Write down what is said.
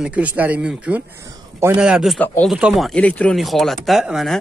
Ko'rishlaring mumkin. Oynalar, do'stlar, oldi tomon elektronik holatda mana.